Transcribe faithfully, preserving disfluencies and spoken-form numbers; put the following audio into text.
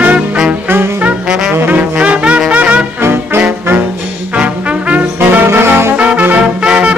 (no speech)